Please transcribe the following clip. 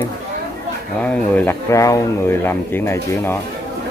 Đó, người lặt rau, người làm chuyện này chuyện nọ.